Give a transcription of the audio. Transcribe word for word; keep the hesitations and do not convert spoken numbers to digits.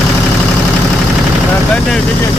કઈ થઈ જાય.